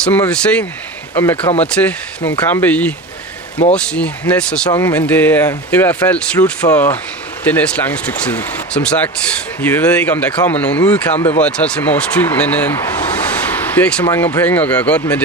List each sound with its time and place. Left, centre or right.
0.0 s speech: centre
1.3 s speech: left
1.7 s speech: centre
4.6 s speech: centre
13.5 s a sound: centre
14.0 s speech: centre